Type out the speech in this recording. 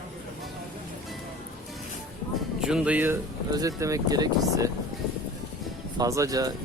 Cunda'yı özetlemek gerekirse fazlaca.